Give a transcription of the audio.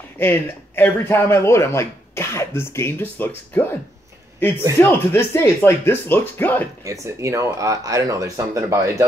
And every time I load it, I'm like, God, this game just looks good. It's still, to this day, it's like, this looks good. It's, you know, I don't know. There's something about it.